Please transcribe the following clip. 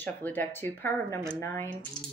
Shuffle the deck to power of number 9.